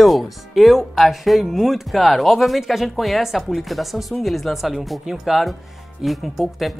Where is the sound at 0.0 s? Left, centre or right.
Centre.